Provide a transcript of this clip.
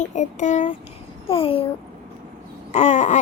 Ito tayo.